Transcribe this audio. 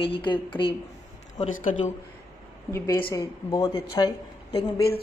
के करीब। और इसका जो बेस है बहुत अच्छा है, लेकिन बेस।